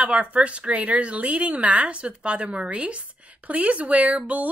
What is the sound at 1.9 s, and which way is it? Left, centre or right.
A woman's voice, right.